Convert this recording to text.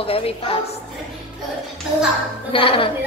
Very fast.